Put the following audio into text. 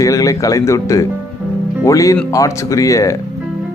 செயல்களை களைந்துவிட்டு ஒளியின் ஆட்சிக்குரிய.